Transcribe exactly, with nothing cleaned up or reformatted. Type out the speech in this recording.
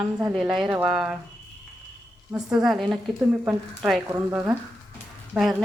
झालेला आहे रवाळ, मस्त झाले. नक्की तुम्ही पण ट्राय करून बघा. बाहेर.